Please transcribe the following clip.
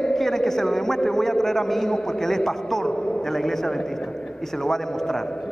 Quieren que se lo demuestre, voy a traer a mi hijo porque él es pastor de la iglesia adventista y se lo va a demostrar.